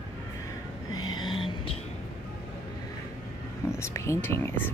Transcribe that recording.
And oh, this painting is